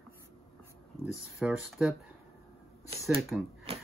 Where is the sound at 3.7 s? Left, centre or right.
Centre.